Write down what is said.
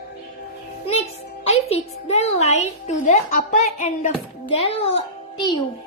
Next, I fix the light to the upper end of the tube.